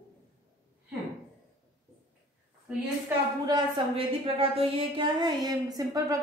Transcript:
हैं। तो ये इसका पूरा संवेदी प्रकार। तो ये क्या है, ये सिंपल प्रकार।